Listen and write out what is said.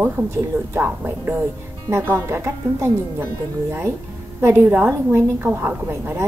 Không chỉ lựa chọn bạn đời mà còn cả cách chúng ta nhìn nhận về người ấy. Và điều đó liên quan đến câu hỏi của bạn ở đây.